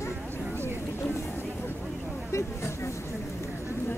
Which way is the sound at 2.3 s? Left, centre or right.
Left.